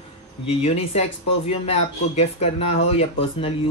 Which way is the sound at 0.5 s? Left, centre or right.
Centre.